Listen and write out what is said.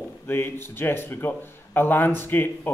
They suggest we've got a landscape